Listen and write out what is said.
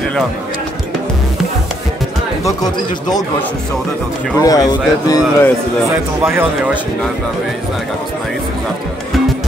Только вот видишь, долго очень все вот это вот херово. Бля, вот это мне не нравится, да. Из-за этого вареные очень надо, я не знаю, как восстановиться завтра.